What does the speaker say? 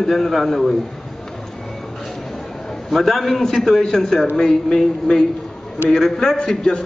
Then run away. Madaming situation, sir, may reflexive just.